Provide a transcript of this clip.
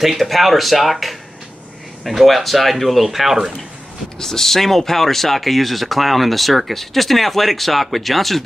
Take the powder sock and go outside and do a little powdering. It's the same old powder sock I use as a clown in the circus. Just an athletic sock with Johnson's